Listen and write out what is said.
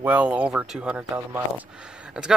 Well over 200,000 miles. It's got